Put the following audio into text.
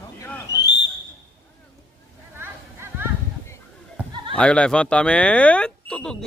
Aí o levantamento do